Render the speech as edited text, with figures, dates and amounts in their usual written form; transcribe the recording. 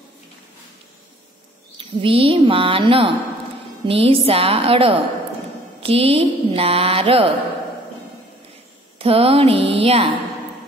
વિમાન, નિશાળ, કિનાર, થણિયા.